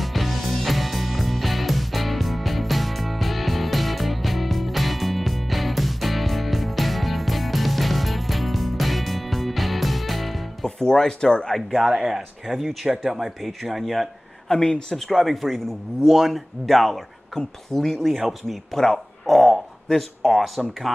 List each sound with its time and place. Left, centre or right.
0.0 s music: centre
10.8 s speech: centre
11.5 s speech: centre
14.5 s speech: centre
15.0 s speech: centre
16.0 s speech: centre
17.3 s speech: centre
18.1 s speech: centre
18.7 s speech: centre
19.2 s speech: centre